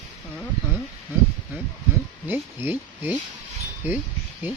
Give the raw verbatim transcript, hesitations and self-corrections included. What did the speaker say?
เฮ้ยเฮ้ยเฮ้ยเฮ้ยเฮ้ย